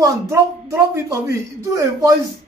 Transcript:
One, drop it for me. Do a voice.